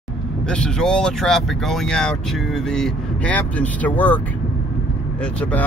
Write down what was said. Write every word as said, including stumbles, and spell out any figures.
This is all the traffic going out to the Hamptons to work. It's about